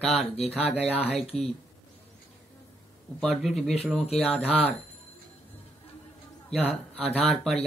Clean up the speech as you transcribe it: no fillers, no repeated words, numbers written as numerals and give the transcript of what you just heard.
प्रकार देखा गया है कि उपर्युक्त विश्लेषणों के आधार पर।